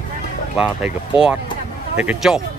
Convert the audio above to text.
បាទត្រីកពតត្រីកញ្ចុះ។